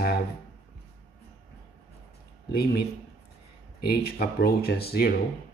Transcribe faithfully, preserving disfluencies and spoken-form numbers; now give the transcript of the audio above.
Have limit h approaches zero.